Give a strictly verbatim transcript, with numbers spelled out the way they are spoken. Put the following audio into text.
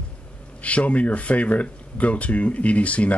Show me your favorite go-to E D C knife.